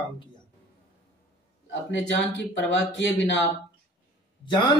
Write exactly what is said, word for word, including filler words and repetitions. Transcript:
काम किया। अपने जान की परवाह किए बिना आप जान।